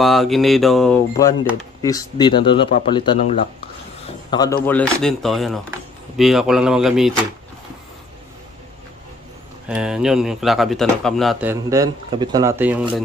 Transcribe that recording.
Pag hindi daw branded is di na daw napapalitan ng lock. Naka double lens din to, yan o. Biha ko lang naman gamitin. And yun, yung kinakabitan ng cam natin. Then, kabit na natin yung lens.